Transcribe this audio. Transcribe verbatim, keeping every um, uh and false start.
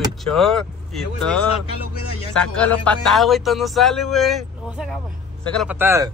Echó y todo. Sácalo, güey, de allá. Sácalo patada, güey, todo no sale, güey. Lo voy a sacar, güey. Saca la patada.